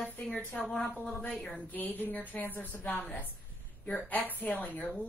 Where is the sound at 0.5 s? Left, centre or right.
Centre.